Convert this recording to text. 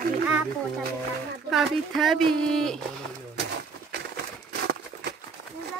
Tabi-tabi.